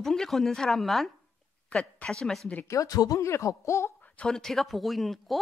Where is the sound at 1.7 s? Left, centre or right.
Centre.